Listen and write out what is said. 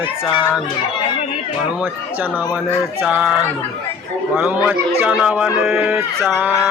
चांग, बाळूमामाच्या नावानं चांग, बाळूमामाच्या नावानं चांग.